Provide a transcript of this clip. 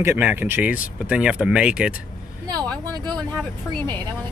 Get mac and cheese, but then you have to make it. No, I want to go and have it pre-made. I want to